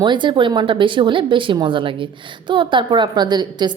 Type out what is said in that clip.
মরিচের পরিমাণটা বেশি হলে বেশি মজা লাগে। তো তারপর আপনাদের টেস্ট।